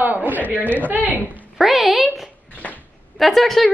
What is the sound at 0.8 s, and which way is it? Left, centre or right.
Speech, right.